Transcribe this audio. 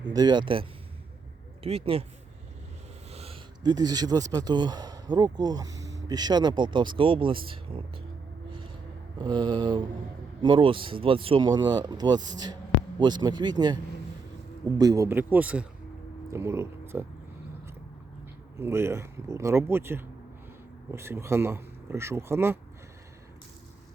9 квітня 2025 року. Піщана, Полтавська область. От. Мороз з 27 на 28 квітня убив абрикоси. Я можу це. Бо я був на роботі. Ось їм хана. Прийшов хана.